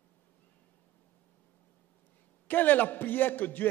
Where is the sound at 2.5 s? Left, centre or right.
Left.